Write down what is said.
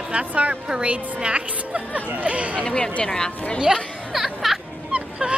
That's our parade snacks. And then we have dinner after. Yeah.